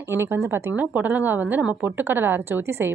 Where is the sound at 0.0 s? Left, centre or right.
Right.